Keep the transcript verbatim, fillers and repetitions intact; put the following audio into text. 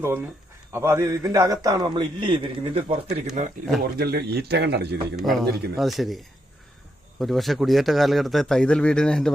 തോന്നുന്നു. അപ്പൊ അത് ഇതിന്റെ അകത്താണ് നമ്മൾ ഇല്ലി ചെയ്തിരിക്കുന്നത്. ഇതിന്റെ പുറത്തിരിക്കുന്ന ഇത് ഒറിജിനൽ ഈറ്റ കൊണ്ടാണ് ചെയ്തിരിക്കുന്നത്, മെടഞ്ഞിരിക്കുന്നത്. അത് ശരി. ഒരുപക്ഷെ കുടിയേറ്റ കാലഘട്ടത്തെ തൈതൽ വീടിനെ എന്റെ.